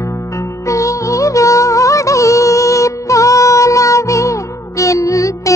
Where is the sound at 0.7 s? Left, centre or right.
Left.